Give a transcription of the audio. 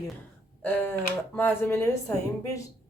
Malzemeleri sayayım. Bir